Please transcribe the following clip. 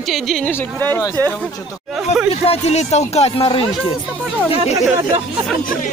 Тебе денежек, здрасте. Воспитателей толкать на рынке. Пожалуйста, пожалуйста.